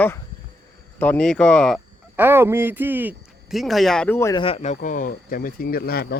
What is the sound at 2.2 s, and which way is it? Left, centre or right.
Speech, centre.